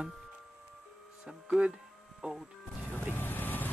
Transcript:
Some good old chili.